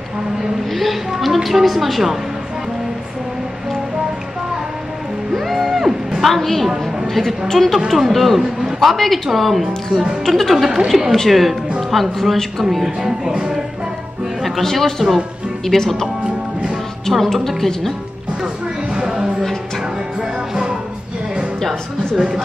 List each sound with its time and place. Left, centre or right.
0.7 s a woman's voice: centre
5.3 s music: centre
6.2 s a woman's voice: centre
8.4 s music: centre
8.7 s a woman's voice: centre
10.5 s a woman's voice: centre
12.7 s music: centre
14.6 s a woman's voice: centre
17.1 s a woman's voice: centre
18.4 s music: centre
22.1 s speech: centre